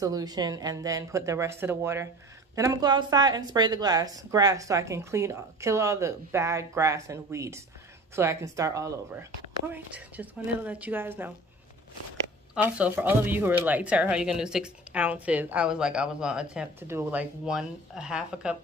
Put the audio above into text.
Solution and then put the rest of the water. Then I'm gonna go outside and spray the grass so I can kill all the bad grass and weeds so I can start all over. All right, just wanted to let you guys know. Also, for all of you who are like, Tara, how are you gonna do 6 ounces? I was like, I was gonna attempt to do like a half a cup.